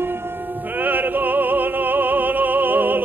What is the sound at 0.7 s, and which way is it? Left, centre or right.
Opera, right.